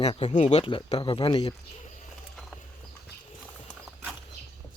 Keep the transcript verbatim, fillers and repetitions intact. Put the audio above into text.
ยากข้อยรู้เบิดแหละแต่ข้อยบ่ทันได้เฮ็ด